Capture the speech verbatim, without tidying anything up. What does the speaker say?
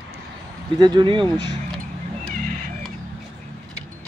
Bir de dönüyormuş.